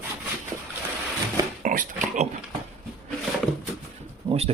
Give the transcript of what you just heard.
Ось такий, оп. Ось.